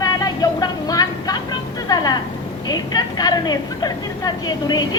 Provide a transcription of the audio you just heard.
एवढा मान का प्राप्त झाला? एकच कारण आहे, सकळ तीर्थाचे दुरेजी.